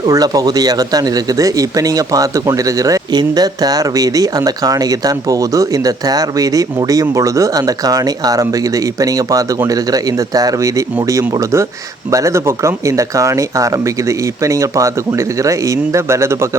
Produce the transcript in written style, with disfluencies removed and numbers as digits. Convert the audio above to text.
உள்ள பகுதியாகத்தான் இருக்குது. இப்போ நீங்கள் பார்த்து கொண்டிருக்கிற இந்த தேர் வீதி அந்த காணிக்கு தான் போகுது. இந்த தேர் வீதி முடியும் பொழுது அந்த காணி ஆரம்பிக்குது. இப்போ நீங்கள் பார்த்து கொண்டிருக்கிற இந்த தேர் வீதி முடியும் பொழுது வலது பக்கம் இந்த காணி ஆரம்பிக்குது. இப்போ நீங்கள் பார்த்து கொண்டிருக்கிற இந்த வலது பக்கம்.